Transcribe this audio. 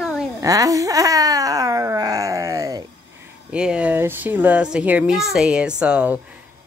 All right. Yeah, she loves to hear me say it, so.